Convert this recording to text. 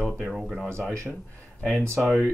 Their organisation. And so